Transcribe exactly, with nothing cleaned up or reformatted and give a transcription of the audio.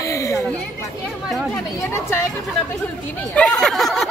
ये देखिए हमारी बहन, ये ना चाय के बिना तो हिलती नहीं है।